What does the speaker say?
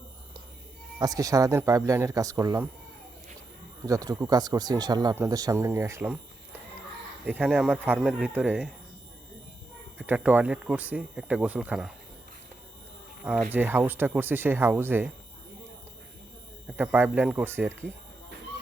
আজকে সারাদিন পাইপ লাইনের কাজ করলাম, যতটুকু কাজ করছি ইনশাল্লাহ আপনাদের সামনে নিয়ে আসলাম। এখানে আমার ফার্মের ভিতরে একটা টয়লেট করছি, একটা গোসলখানা, আর যে হাউসটা করছি সেই হাউসে একটা পাইপ লাইন করছি আর কি।